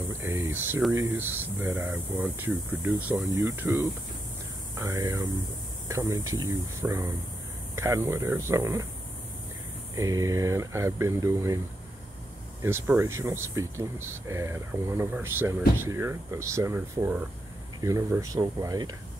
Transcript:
A series that I want to produce on YouTube. I am coming to you from Cottonwood, Arizona, and I've been doing inspirational speakings at one of our centers here, the Center for Universal Light.